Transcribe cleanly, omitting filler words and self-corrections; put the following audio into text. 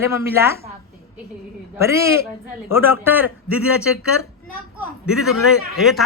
मम्मीला. अरे ओ doctor, दीदीला check कर. नको. दीदी, तुला हे.